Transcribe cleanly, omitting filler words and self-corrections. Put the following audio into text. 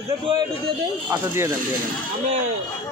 আচ্ছা দিয়ে দেন, দিয়ে দেন। আমি।